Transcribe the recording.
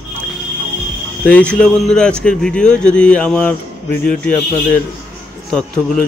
তো এই ছিল বন্ধুরা আজকের ভিডিও। যদি আমার ভিডিওটি আপনাদের তথ্যগুলো